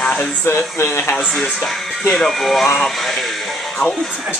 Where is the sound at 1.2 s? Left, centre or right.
Centre.